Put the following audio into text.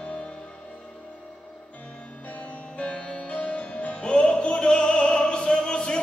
Beaucoup d'hommes seront sur